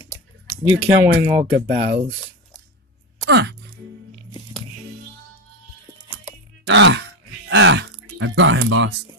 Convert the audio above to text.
You can't win all the battles. I got him, boss.